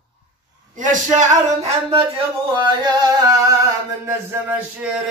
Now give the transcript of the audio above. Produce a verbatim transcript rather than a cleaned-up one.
يا الشاعر محمد يا ابويا من الزمن شيري.